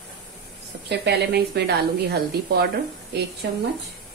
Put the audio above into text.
सबसे पहले मैं इसमें डालूंगी हल्दी पाउडर 1 चम्मच।